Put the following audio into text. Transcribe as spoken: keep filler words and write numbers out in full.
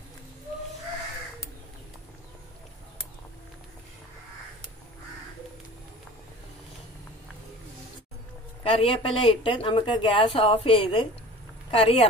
കറിവേപ്പില ഇട്ട് നമുക്ക് ഗ്യാസ് ഓഫ് ചെയ്ത് കറി.